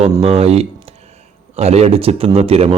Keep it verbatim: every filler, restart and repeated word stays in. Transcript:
ഒന്നായി അലയടിച്ചെത്തുന്ന തിരമാ.